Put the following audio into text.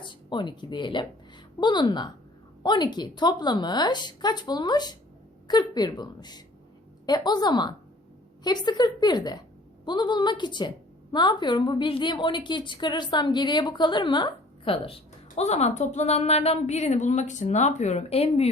12 diyelim. Bununla 12 toplamış. Kaç bulmuş? 41 bulmuş. O zaman hepsi 41'di. Bunu bulmak için ne yapıyorum? Bu bildiğim 12'yi çıkarırsam geriye bu kalır mı? Kalır. O zaman toplananlardan birini bulmak için ne yapıyorum? En büyük